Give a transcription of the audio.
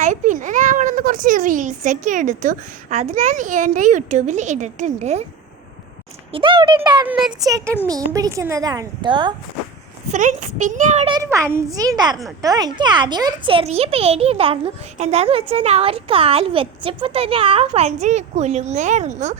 പിന്നെ ഞാൻ അവിടെ നിന്ന് കുറച്ച് റീൽസൊക്കെ എടുത്തു. അത് ഞാൻ എന്റെ യൂട്യൂബിൽ ഇട്ടിട്ടുണ്ട്. ഇതവിടെ ഉണ്ടായിരുന്നൊരു ചേട്ടൻ മീൻ പിടിക്കുന്നതാണ് കേട്ടോ ഫ്രണ്ട്സ്. പിന്നെ അവിടെ ഒരു വഞ്ചി ഉണ്ടായിരുന്നു കേട്ടോ. എനിക്ക് ആദ്യം ഒരു ചെറിയ പേടി ഉണ്ടായിരുന്നു. എന്താണെന്ന് വെച്ചാൽ ഞാൻ ഒരു കാൽ വെച്ചപ്പോൾ തന്നെ ആ വഞ്ചി കുലുങ്ങായിരുന്നു.